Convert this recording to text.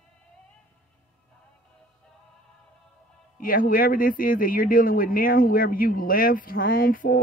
Yeah, whoever this is that you're dealing with now, whoever you left home for.